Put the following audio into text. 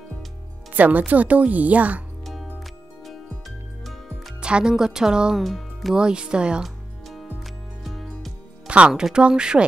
怎么做都一样。 자는 것처럼 누워 있어요. 躺着装睡。